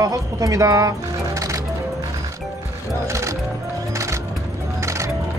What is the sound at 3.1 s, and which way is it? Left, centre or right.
Music, right.